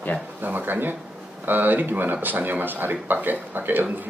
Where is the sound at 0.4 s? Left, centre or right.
Right.